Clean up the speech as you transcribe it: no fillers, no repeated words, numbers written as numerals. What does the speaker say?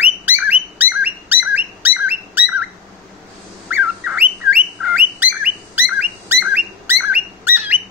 (no speech)